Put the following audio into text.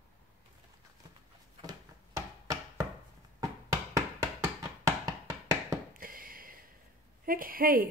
Okay,